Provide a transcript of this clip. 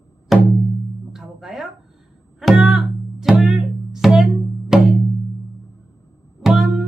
한번 가볼까요? 하나, 둘, 셋, 넷. 1,